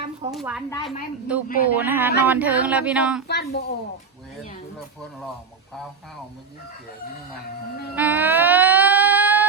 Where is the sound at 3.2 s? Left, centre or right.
Left.